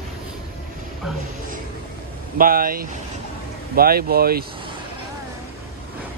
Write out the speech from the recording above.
Bye. Bye, boys.